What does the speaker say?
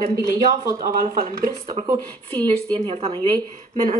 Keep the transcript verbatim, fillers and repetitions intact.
Den bilden jag har fått av i alla fall en bröstoperation. Fillers, det är en helt annan grej. Men.